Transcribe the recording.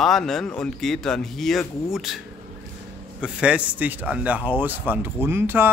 Und geht dann hier gut befestigt an der Hauswand runter.